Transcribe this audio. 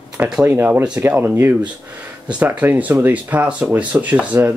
A cleaner I wanted to get on and use and start cleaning some of these parts up with, such as